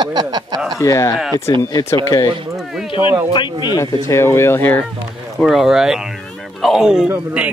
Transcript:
Yeah, it's okay. At the tail wheel here. We're all right. I don't even remember. Oh, dang.